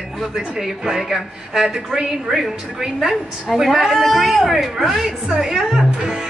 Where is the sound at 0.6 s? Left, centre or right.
Centre.